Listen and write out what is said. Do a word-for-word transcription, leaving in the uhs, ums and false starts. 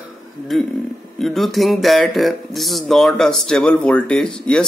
Do you do think that uh, this is not a stable voltage? Yes.